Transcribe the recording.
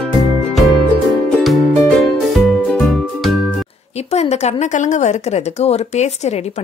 இப்போ இந்த கருணக்கிழங்கு வறுக்கிறதுக்கு ஒரு பேஸ்ட் ரெடி.